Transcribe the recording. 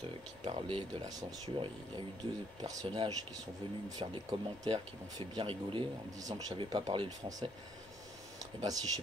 qui parlait de la censure. Il y a eu deux personnages qui sont venus me faire des commentaires qui m'ont fait bien rigoler en me disant que je savais pas parler le français. Et ben si je sais